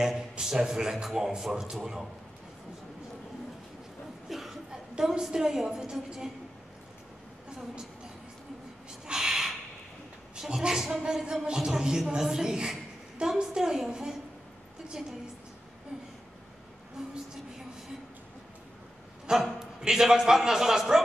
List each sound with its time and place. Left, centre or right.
0.0 s a man's voice: centre
4.3 s chuckle: centre
4.9 s a man's voice: centre
9.0 s a sound: centre
10.3 s a man's voice: centre
17.0 s a man's voice: centre
19.3 s a man's voice: centre